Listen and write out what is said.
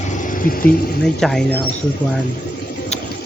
ปีติในใจนะ รู้สึกว่า